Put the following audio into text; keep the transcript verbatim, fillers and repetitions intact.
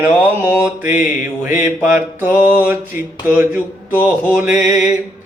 মতে ওহে পার্থ চিত্তযুক্ত হলে।